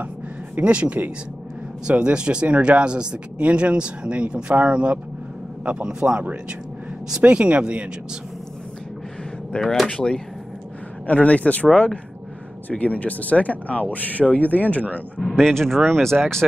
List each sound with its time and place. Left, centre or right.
0.6 s speech: right
2.4 s speech: right
7.2 s speech: right
9.6 s speech: centre
11.1 s speech: left
15.1 s speech: centre